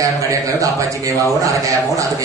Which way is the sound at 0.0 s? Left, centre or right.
Right.